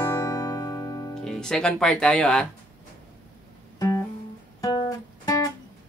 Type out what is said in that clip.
Okay, second part tayo ah.